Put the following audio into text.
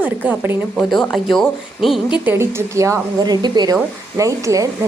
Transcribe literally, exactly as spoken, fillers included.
இருக்கு அப்படின்னு போதும், ஐயோ நீ இங்கே தேடிட்டு இருக்கியா? அவங்க ரெண்டு பேரும் நைட்டில்.